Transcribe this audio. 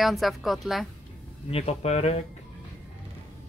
W kotle. Nietoperek.